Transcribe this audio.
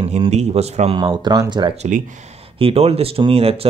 Hindi. He was from Uttaranchal actually. He told this to me that,